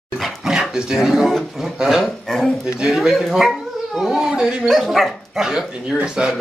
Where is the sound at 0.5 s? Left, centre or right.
Centre.